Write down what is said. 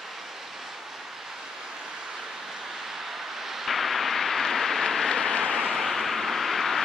(no speech)